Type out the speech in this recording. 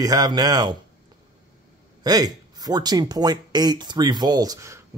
We have now, hey, 14.83 volts.